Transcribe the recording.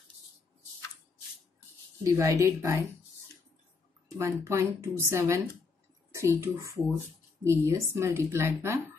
Divided by 1.27324 Vs multiplied by.